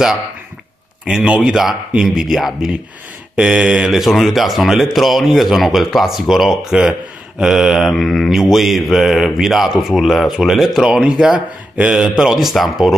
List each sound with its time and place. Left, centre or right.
1.0 s speech: centre
1.4 s speech: centre
4.0 s speech: centre; by 12.0 s right
12.0 s speech: centre